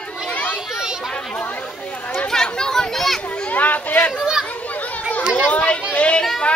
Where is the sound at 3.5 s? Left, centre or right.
Left.